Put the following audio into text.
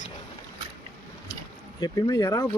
எப்பயுமே எறா.